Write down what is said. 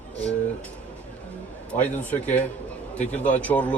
Aydın Söke, Tekirdağ Çorlu.